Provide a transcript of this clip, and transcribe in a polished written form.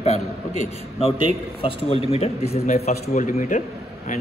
Parallel. Okay, now take first voltmeter. This is my first voltmeter and